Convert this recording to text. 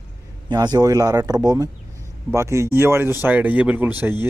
यहाँ से ऑयल आ रहा है टर्बो में। बाकी ये वाली जो साइड है ये बिल्कुल सही है।